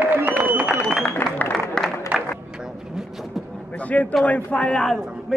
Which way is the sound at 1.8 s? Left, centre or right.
Centre.